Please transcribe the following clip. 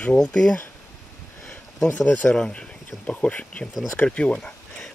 Желтые, потом становится оранжевый. Ведь он похож чем-то на скорпиона.